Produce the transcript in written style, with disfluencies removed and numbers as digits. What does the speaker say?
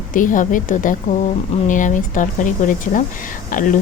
হবে। তো দেখো নিরামিষ তরকারি করেছিলাম আর।